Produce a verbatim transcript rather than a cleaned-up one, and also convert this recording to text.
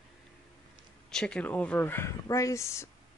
Chicken over rice.